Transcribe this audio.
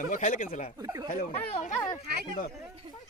ଖାଇଲେ କେନ୍ ହେଲା? ଖାଇଲେ। ସୁନ୍ଦର।